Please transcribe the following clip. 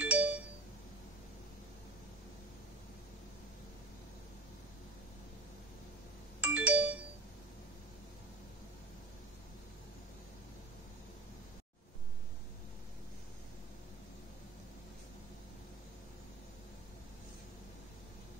(no speech)